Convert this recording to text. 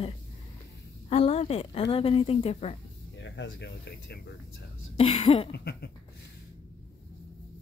I love it. I love anything different. Yeah, our house is gonna look like Tim Burton's house.